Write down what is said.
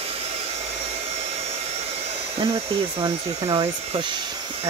And with these ones, you can always push